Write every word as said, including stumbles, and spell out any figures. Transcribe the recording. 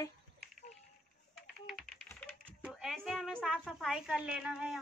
तो ऐसे हमें साफ सफाई कर लेना है।